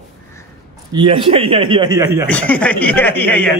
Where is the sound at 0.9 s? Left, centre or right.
Centre.